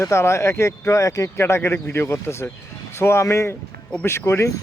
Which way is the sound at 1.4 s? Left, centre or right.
Left.